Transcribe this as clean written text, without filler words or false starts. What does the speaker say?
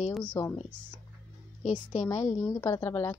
Os homens. Esse tema é lindo para trabalhar.